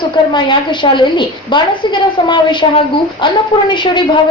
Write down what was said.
ಸುಕರ್ಮ ಯಾಗಶಾಲೆಯಲ್ಲಿ ಬಾಣಸಿಗರ ಸಮಾವೇಶ ಹಾಗೂ ಅನ್ನಪೂರ್ಣೇಶ್ವರಿ.